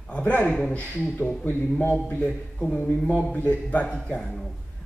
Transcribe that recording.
Avrà riconosciuto quell'immobile come un immobile Vaticano.